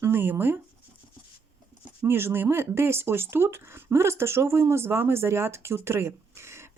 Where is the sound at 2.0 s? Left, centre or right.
Right.